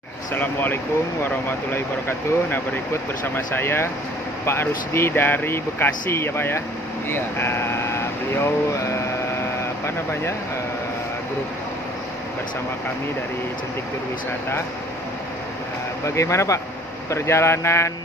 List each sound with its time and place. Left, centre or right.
0.3 s speech: left
9.6 s vehicle: left
16.2 s speech: left